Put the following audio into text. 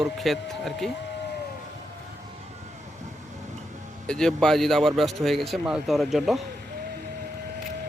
ক্ষেত আর কি। এই যে বাজিদ আবার ব্যস্ত হয়ে গেছে মাছ ধরার জন্য।